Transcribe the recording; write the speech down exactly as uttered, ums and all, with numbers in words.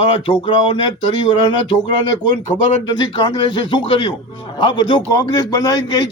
મારા છોકરાઓને, તરી વર્ષના છોકરાને કોઈને ખબર જ નથી કોંગ્રેસે શું કર્યું. આ બધું કોંગ્રેસ બનાવી ગઈ.